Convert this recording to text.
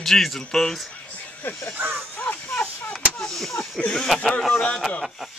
G's and folks. Dirt Road Anthem.